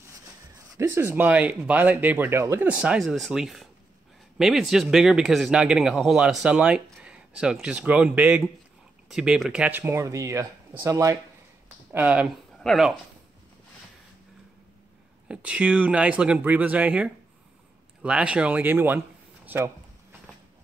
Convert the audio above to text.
This is my Violet de Bordeaux. Look at the size of this leaf. Maybe it's just bigger because it's not getting a whole lot of sunlight. So it's just growing big to be able to catch more of the sunlight. I don't know. Two nice looking Brebas right here. Last year only gave me one. So.